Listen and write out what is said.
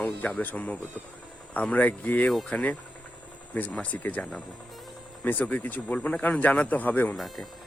যাবে সম্ভবত। আমরা গিয়ে ওখানে মাসিকে জানাবো। মেসোকে কিছু বলবো না, কারণ জানাতে হবে ওনাকে।